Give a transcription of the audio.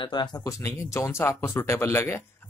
तो ऐसा कुछ नहीं है, जौन सा आपको सूटेबल लगे।